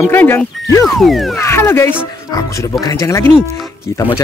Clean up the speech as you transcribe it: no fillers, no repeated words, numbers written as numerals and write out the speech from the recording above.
Keranjang. Yuhu. Halo guys, aku sudah bawa keranjang lagi nih. Kita mau cari.